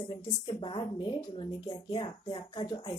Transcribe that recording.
70s के बाद में उन्होंने क्या किया, अपने आप का जो।